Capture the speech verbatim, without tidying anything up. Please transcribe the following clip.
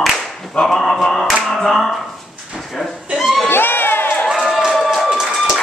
Ba, ba, ba, ba, ba. Thanks, guys. Yeah!